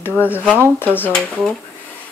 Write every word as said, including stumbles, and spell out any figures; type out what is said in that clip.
Duas voltas, ó, eu vou.